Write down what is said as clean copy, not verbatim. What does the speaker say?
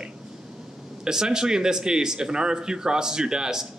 Essentially, in this case, if an RFQ crosses your desk,